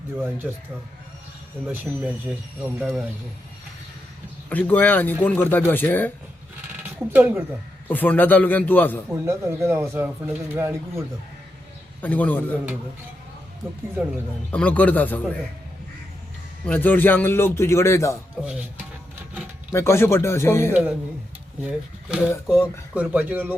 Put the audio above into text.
देवळांचे आसता, तेन्ना शिगम्याचे, रोमटा मेळाचे. अशें गोंया आनी कोण करता बी अशें? खूब जाण करता. पूण फोंडा तालुक्यान तूं आसा? फोंडा तालुक्यान हांव आसा, फोंडा तालुक्यान आनीकूय करता. खूब आनी कोण करता? जाण करता, दोग तीग जाण करता आनी. म्हणून करता सगळे, म्हळ्यार चडशे हांगा लोक तुजे कडेन येता. हय. मागीर कशें पडटा अशें? कमी जाला न्ही हे करपाचे लोक.